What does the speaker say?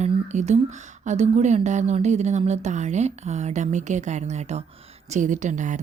ഇതും അതും കൂടെ ഉണ്ടായിരുന്നതുകൊണ്ട് ഇതിന് നമ്മൾ താഴെ ഡമ്മി കേക്കായിരുന്നു കേട്ടോ ചെയ്തിട്ടുണ്ടായിരുന്നത്.